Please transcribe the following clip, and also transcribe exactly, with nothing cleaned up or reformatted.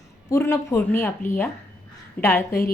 पूर्ण फोडणी आपली या डाळ कैरी.